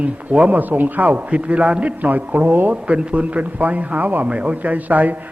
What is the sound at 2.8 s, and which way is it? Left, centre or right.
A man's voice, centre.